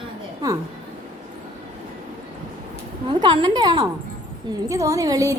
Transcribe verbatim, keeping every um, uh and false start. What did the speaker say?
ആ, അത് കണ്ണന്റെ ആണോ? ഉം, എനിക്ക് തോന്നി വെളിയിൽ.